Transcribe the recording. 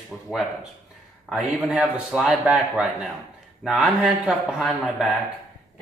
With weapons. I even have the slide back right now. Now I'm handcuffed behind my back.